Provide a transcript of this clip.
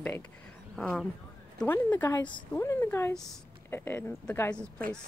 Big. The one in the guys' place.